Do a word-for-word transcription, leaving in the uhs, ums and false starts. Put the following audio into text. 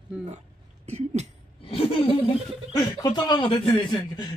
うん。言葉も出てないじゃんか。